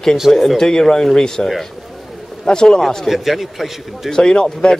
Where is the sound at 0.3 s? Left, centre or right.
Centre.